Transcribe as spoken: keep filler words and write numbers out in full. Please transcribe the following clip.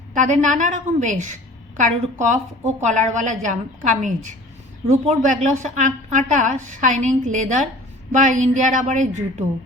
তাদের নানা রকম বেশ, কারুর কফ ও কলারওয়ালা জাম কামিজ, রূপোর ব্যাগলস আটা শাইনিং লেদার বা ইন্ডিয়া রাবারের জুতো।